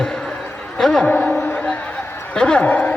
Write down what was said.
এবং।